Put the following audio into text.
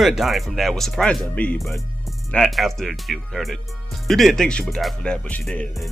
Her dying from that was surprising to me, but not after you heard it. You didn't think she would die from that, but she did. And